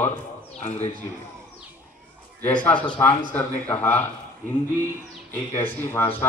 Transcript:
और अंग्रेजी में। जैसा शशांक सर ने कहा, हिंदी एक ऐसी भाषा।